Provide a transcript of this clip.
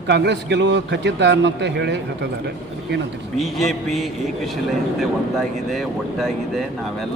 ಕಾಂಗ್ರೆಸ್ ಗೆಲುವು ಖಚಿತ ಅನ್ನಂತ ಹೇಳ್ತಿದ್ದಾರೆ, ಅದಕ್ಕೇನಂತೀರಿ? ಬಿಜೆಪಿ ಏಕಶಿಲೆಯಂತೆ ಒಂದಾಗಿದೆ, ಒಟ್ಟಾಗಿದೆ. ನಾವೆಲ್ಲ.